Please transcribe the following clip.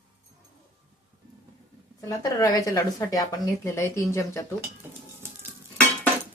चला तर रव्याच्या लाडूसाठी आपण घेतलेलं आहे 3 चमचा तूप.